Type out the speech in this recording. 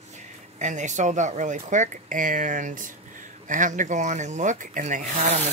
And they sold out really quick, and I happened to go on and look, and they had them.